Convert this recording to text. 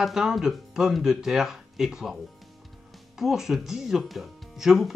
Gratin de pommes de terre et poireaux. Pour ce 10 octobre, je vous